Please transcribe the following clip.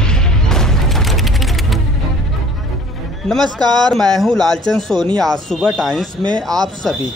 नमस्कार, मैं हूं लालचंद सोनी। आज सुबह टाइम्स में आप सभी।